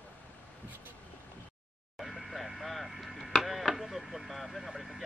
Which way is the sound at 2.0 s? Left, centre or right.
Centre.